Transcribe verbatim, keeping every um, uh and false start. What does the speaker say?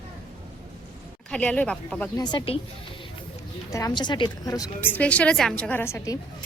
खाली आलोय बाप्पा बघण्यासाठी. तर आमच्यासाठी खरंच स्पेशलच आहे आमच्या घरासाठी.